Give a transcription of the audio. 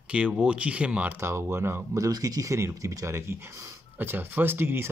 कि वो चीखें मारता हुआ ना, मतलब उसकी चीखें नहीं रुकती बेचारे की। अच्छा, फर्स्ट डिग्री।